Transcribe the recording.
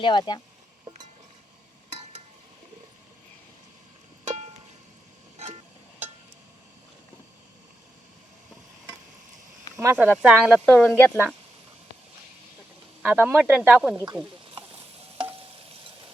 त्या. मसाला चांगला तळून घेतला. आता मटण टाकून घेते.